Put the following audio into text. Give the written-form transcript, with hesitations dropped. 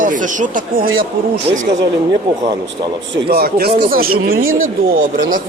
Що такого я порушую? Вы сказали, мне погано стало. Все, Так, я сказав, що мені недобре, на